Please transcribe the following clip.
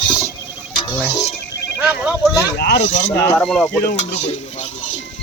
யாரு திறந்தா? வரமிளகா போட்டு.